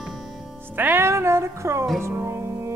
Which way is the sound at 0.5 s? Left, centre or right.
Right.